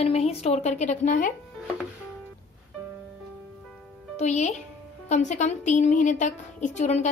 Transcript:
में ही स्टोर करके रखना है। तो ये कम से कम 3 महीने तक इस चूर्ण का।